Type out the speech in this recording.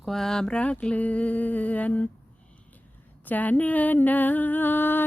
ความรักเลือน จะเนิ่นนาน